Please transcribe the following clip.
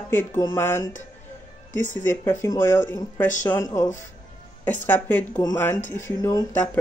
Gourmande. This is a perfume oil impression of Escapade Gourmande. If you know that